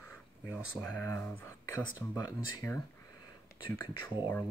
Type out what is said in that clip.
We also have custom buttons here to control our